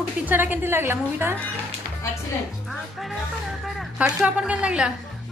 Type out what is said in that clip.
ପିକ୍ଚରଟା କେମିତି ଲାଗିଲା, ମୁଭିଟା? ହର୍ଷ, ଆପଣ କେମିତି ଲାଗିଲା?